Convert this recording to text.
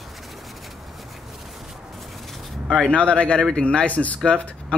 All right, now that I got everything nice and scuffed, I'm